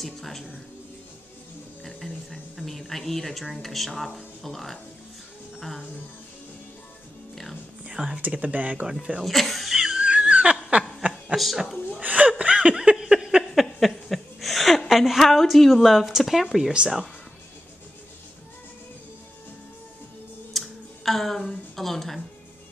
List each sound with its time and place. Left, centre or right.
0.0 s speech: centre
1.8 s a sound: centre
2.5 s speech: centre
7.9 s speech: centre
8.2 s speech: right
9.2 s speech: centre
9.9 s laughter: right
11.0 s snicker: right
12.0 s chuckle: right
12.9 s a sound: centre
13.6 s a sound: centre
16.7 s speech: right
20.5 s a sound: centre
21.5 s speech: centre